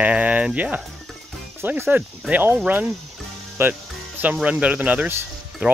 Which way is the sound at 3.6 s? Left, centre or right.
Right.